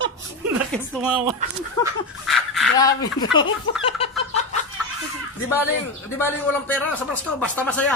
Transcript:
Lakas tumawa. Grabe, tropa. Di baling walang pera sa Pasko, basta masaya.